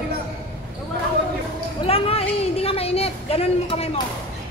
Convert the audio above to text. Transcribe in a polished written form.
Wala nga eh, hindi nga mainit. Ganun mo kamay mo.